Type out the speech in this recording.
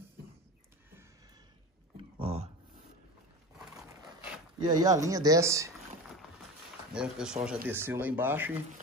Ó. E aí a linha desce, né? O pessoal já desceu lá embaixo e